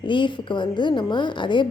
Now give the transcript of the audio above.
லீஃபுக்கு வந்து நம்ம அதே.